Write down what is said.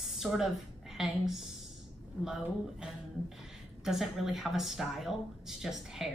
Sort of hangs low and doesn't really have a style. It's just hair.